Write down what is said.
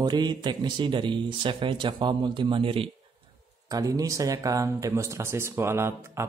Mori, teknisi dari CV Java Multimandiri. Kali ini saya akan demonstrasi sebuah alat.